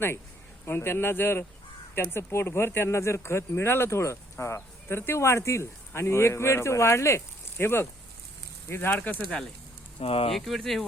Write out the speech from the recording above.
नाही. म्हणून त्यांना जर त्यांचं पोटभर त्यांना जर खत मिळालं थोडं तर ते वाढतील. आणि एक वेळचे वाढले, हे बघ, हे झाड कसं झालंय. एक वेळचे हे.